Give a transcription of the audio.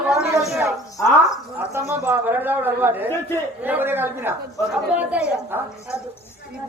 ఆ? అత్తమ్మ బరడి దావుడు అలవాటే. ఛీ, ఛీ. లేకపోతే కలిపిన. అబ్బా, అద్దయ్యా. ఆ? అద్దు.